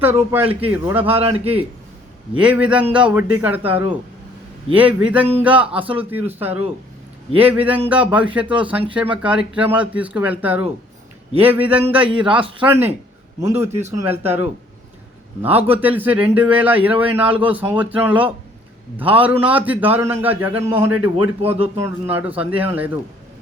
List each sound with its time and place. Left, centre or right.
0.0 s a man's voice: centre
1.0 s a man's voice: right
2.4 s a man's voice: centre
11.9 s a man's voice: right
13.4 s a man's voice: centre
21.4 s a man's voice: right
21.8 s a man's voice: centre